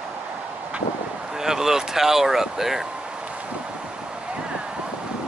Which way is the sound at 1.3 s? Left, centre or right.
Centre.